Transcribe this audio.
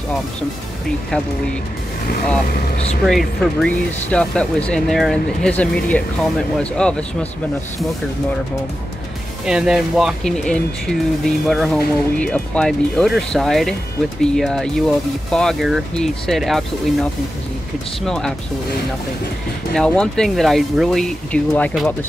Some pretty heavily sprayed Febreze stuff that was in there, and his immediate comment was, oh, this must have been a smoker's motorhome. And then walking into the motorhome where we applied the Odorcide with the ULV fogger, he said absolutely nothing because he could smell absolutely nothing. Now, one thing that I really do like about this